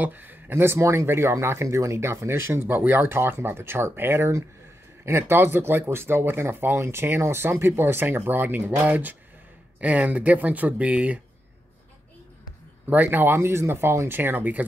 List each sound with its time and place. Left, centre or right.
0.0 s speech: right
12.8 s speech: right